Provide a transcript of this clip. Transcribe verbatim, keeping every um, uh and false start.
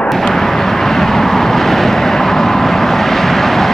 (no speech)